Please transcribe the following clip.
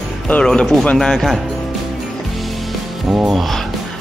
二楼的部分大家看，哇。